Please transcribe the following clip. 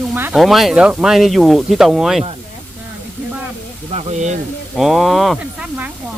โอ้ไม่เดี๋ยวไม่นี่อยู่ที่เตางอย ที่บ้านเขาเอง อ๋อ เป็นสั้นวางของ